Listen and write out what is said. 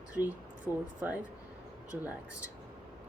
3, 4, 5, relaxed.